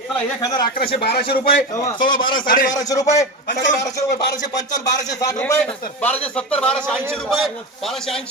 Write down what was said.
चला, 1000, 1100, 1200 रुपये, 12.25, 1250 रुपये, 1250 रुपये, 1255, 1260 रुपये, 1270, 1280 रुपये, 1280.